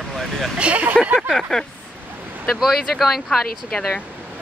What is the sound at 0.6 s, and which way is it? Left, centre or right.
Speech, right.